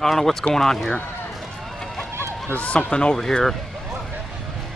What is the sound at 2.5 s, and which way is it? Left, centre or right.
Speech, left.